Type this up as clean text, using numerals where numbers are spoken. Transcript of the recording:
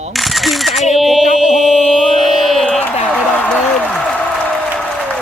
ยิงไกลเลยโอ้โห แดกไปดอกหนึ่ง